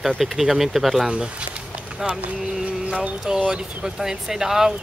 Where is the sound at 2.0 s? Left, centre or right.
Right.